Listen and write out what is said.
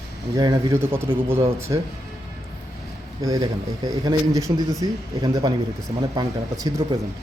আমি জানি না ভিডিওতে কতটুকু বোঝা যাচ্ছে। এই দেখেন, এখানে ইনজেকশন দিতেছি, এখান থেকে পানি বেরোতেছে, মানে পাংটার একটা ছিদ্র প্রেজেন্ট।